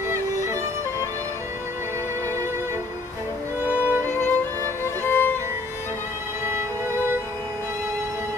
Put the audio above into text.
(no speech)